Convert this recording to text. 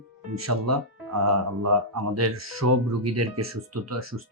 ইনশাল্লাহ আল্লাহ আমাদের সব রোগীদেরকে সুস্থ।